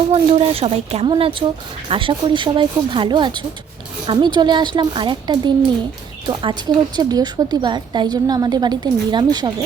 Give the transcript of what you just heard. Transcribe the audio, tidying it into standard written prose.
বন্ধুরা, সবাই কেমন আছো? আশা করি সবাই খুব ভালো আছো। আমি চলে আসলাম আর একটা দিন নিয়ে। তো আজকে হচ্ছে বৃহস্পতিবার, তাই জন্য আমাদের বাড়িতে নিরামিষ হবে।